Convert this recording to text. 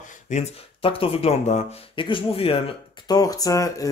Więc tak to wygląda. Jak już mówiłem, kto chce,